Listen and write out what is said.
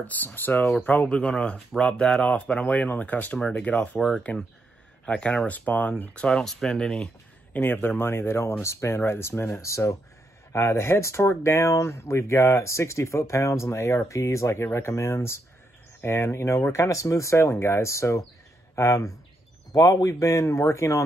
So we're probably going to rob that off, but I'm waiting on the customer to get off work and I kind of respond so I don't spend any of their money they don't want to spend right this minute. So the head's torqued down. We've got 60 foot-pounds on the ARPs like it recommends. And, you know, we're kind of smooth sailing, guys. So while we've been working on